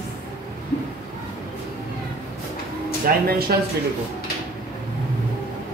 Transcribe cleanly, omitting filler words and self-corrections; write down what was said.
Dimensions भी लिखो।